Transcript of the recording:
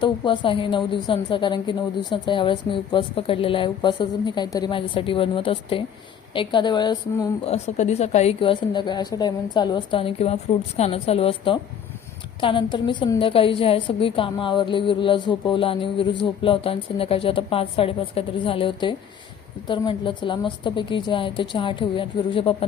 उपवास आहे 9 दिवसांचा, कारण की 9 दिवसांचा ह्यावेळेस मी उपवास पकडलेला आहे. उपवासाचं मी काहीतरी माझ्यासाठी बनवत असते. एखाद्या वेळेस असं कधी सकाळी किंवा संध्याकाळी अशा टायमिंग चालू असतं आणि किंवा फ्रूट्स खाणं चालू असतं. त्यानंतर मी संध्याकाळी जे आहे सगळी कामं आवरली, विरूला झोपवलं आणि विरू झोपला होता आणि संध्याकाळचे आता 5, 5:30 काहीतरी झाले होते. तर म्हटलं चला मस्तपैकी जे आहे ते चहा ठेवूयात. विरूच्या पप्पा.